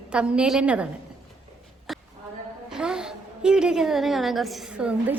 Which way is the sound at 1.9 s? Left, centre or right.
Centre.